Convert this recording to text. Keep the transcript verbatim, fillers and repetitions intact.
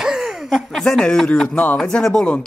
Zeneőrült, na, vagy zenebolond.